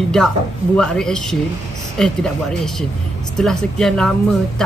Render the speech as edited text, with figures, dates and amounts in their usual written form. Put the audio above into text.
Tidak buat reaction, tidak buat reaction. Setelah sekian lama tak